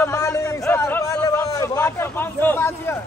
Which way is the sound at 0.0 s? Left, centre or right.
Centre.